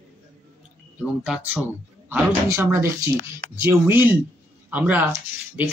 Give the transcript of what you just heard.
এবং তাৎসহ আরও জিনিস আমরা দেখছি যে উইল আমরা।